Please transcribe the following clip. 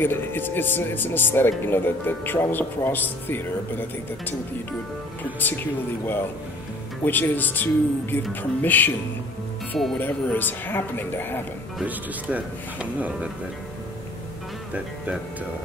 It's an aesthetic, you know, that travels across theater, but I think that Timothy, you do it particularly well, which is to give permission for whatever is happening to happen. There's just that, I don't know, that.